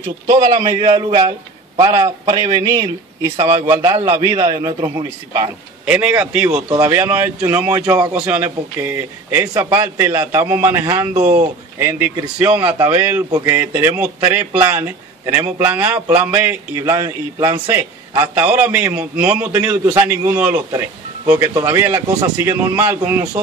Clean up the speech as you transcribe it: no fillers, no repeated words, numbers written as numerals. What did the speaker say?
Todas las medidas del lugar para prevenir y salvaguardar la vida de nuestros municipales. Es negativo, todavía no hemos hecho evacuaciones porque esa parte la estamos manejando en discreción hasta ver, porque tenemos tres planes, tenemos plan A, plan B y plan C. Hasta ahora mismo no hemos tenido que usar ninguno de los tres, porque todavía la cosa sigue normal con nosotros.